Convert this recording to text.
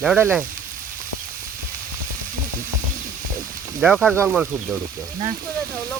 দেওটাইলে দেও খার জন্মাল শুদ্ধ উঠেছে। না।